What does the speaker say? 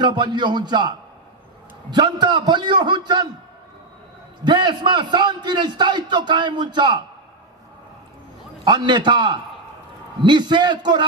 बलियो हुन्छ, जनता बलियो हुन्छन्, देशमा शान्ति र स्थायित्व कायम हुन्छ। अन्यथा निषेधको।